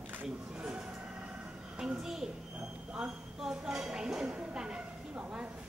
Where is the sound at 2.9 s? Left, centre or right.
Centre.